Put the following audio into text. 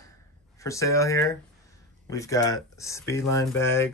For sale here, we've got Speedline bag.